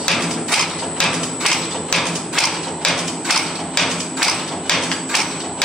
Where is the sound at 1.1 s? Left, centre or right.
Centre.